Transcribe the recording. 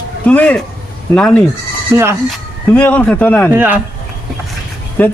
তুমি নানি? না। তুমি এখন খেতো না নি? না।